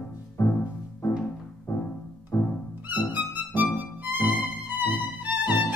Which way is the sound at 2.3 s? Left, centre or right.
Left.